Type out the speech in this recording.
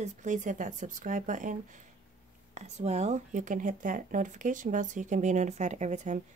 Please hit that subscribe button as well. You can hit that notification bell so you can be notified every time